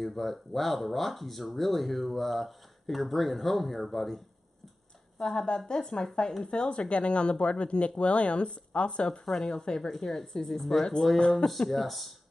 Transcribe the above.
But wow, the Rockies are really who you're bringing home here, buddy. Well, how about this? My Fightin' Phils are getting on the board with Nick Williams, also a perennial favorite here at Suzy Sports. Nick Williams, yes.